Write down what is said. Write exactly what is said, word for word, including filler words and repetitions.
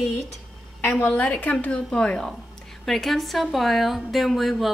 Heat, and we'll let it come to a boil. When it comes to a boil, then we will